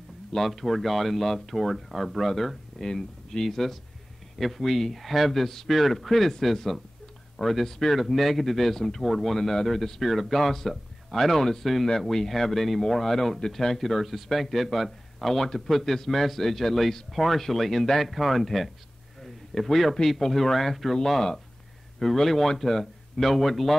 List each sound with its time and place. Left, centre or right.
0.4 s speech: centre
2.8 s speech: centre
3.4 s speech: centre
22.0 s speech: centre